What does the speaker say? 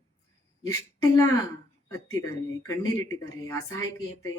ಎಷ್ಟೆಲ್ಲ ಅತ್ತಿದ್ದಾರೆ, ಕಣ್ಣೀರಿಟ್ಟಿದ್ದಾರೆ, ಅಸಹಾಯಕತೆ.